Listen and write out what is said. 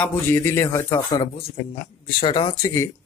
বুঝিয়ে দিলে হয়তো আপনারা বুঝবেন না। বিষয়টা হচ্ছে কি,